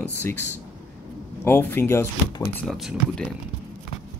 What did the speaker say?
All fingers were pointing at Tinubu then.